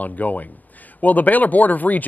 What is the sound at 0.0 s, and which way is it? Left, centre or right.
Speech, left.